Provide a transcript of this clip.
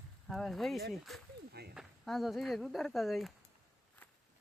હવે જોઈશી, સાંજો થઈ જાય તો ઉતારતા જઈ.